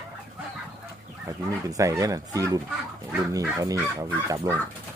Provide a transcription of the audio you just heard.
เขาที่มีเป็นใส่ได้นั่นสี่รุ่นรุ่นนี้เขานี่เขาที่จับลง